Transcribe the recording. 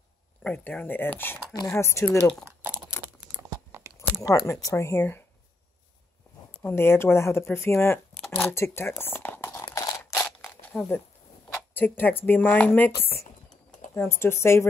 Right there on the edge. And it has two little compartments right here on the edge where I have the perfume at and the Tic Tacs. I have the Tic Tacs Be Mine mix that I'm still savoring.